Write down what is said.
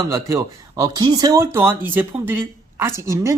것 같아요. 긴 세월 동안 이 제품들이 아직 있는.